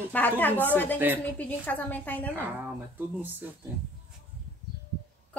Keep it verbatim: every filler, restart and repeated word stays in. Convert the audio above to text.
Mas até agora o Edenilson não me pediu em casamento ainda não. Calma, é tudo no seu tempo.